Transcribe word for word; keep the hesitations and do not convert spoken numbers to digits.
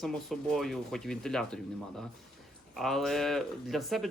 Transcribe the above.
Само собою, хоч і вентиляторів нема, да? Але для себе.